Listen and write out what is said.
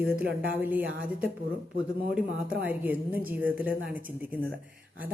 ജീവിതത്തിൽ ഉണ്ടാവില്ല, ഈ ആദ്യത്തെ പുതുമോടി മാത്രമായിരിക്കും എന്നും ജീവിതത്തിലെന്നാണ് ചിന്തിക്കുന്നത്.